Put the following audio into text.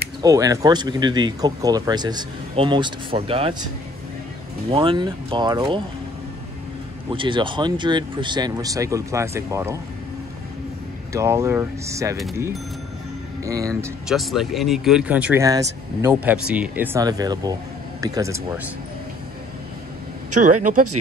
Oh, and of course we can do the Coca-Cola prices. Almost forgot. One bottle, which is 100% recycled plastic bottle, $1.70. And just like any good country has, no Pepsi. It's not available because it's worse. True, right? No Pepsi.